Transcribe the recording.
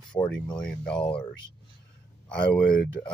$40 million. I would